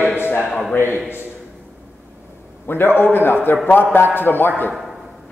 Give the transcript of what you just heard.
That are raised. When they're old enough, they're brought back to the market.